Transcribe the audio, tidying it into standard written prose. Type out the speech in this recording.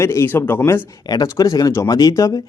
এইসব documents attach করে সেখানে জমা দিয়ে দিতে হবে।